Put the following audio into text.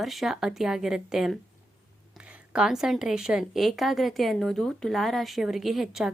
ವರ್ಷ ಅತಿಯಾಗಿರುತ್ತೆ. ಕಾನ್ಸಂಟ್ರೇಷನ್, ಏಕಾಗ್ರತೆ ಅನ್ನೋದು ತುಲಾರಾಶಿಯವರಿಗೆ ಹೆಚ್ಚಾಗ್ತದೆ.